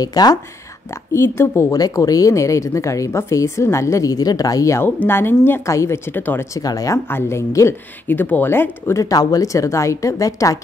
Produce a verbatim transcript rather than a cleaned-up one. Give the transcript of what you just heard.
ഇതുപോലെ കുറേ നേരം ഇരുന്ന് കഴിയുമ്പോൾ ഫേസിൽ നല്ല രീതിയിൽ ഡ്രൈ ആവും. നനഞ്ഞ കൈ വെച്ചിട്ട് തുടച്ച് കളയാം, അല്ലെങ്കിൽ ഇതുപോലെ ഒരു ടവൽ ചെറുതായിട്ട് വെറ്റാക്കി.